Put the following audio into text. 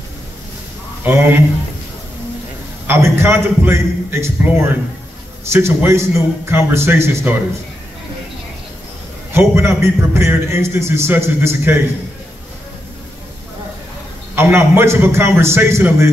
I've been contemplating exploring situational conversation starters, hoping I'll be prepared in instances such as this occasion. I'm not much of a conversationalist.